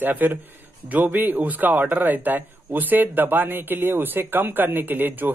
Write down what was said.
या फिर जो भी उसका ऑर्डर रहता है उसे दबाने के लिए, उसे कम करने के लिए जो।